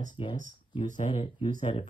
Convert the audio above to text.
Yes, you said it. You said it.